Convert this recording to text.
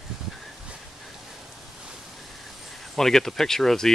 I want to get the picture of the